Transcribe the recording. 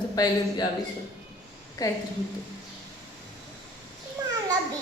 पहिलेच आयुष्यात काहीतरी होतं. मला बी.